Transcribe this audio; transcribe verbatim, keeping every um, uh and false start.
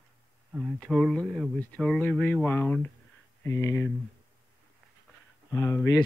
Uh, totally, it was totally rewound and uh,